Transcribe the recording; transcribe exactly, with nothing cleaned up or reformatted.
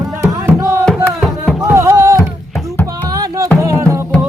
નાનો ગરબો, રૂપાનો ગરબો.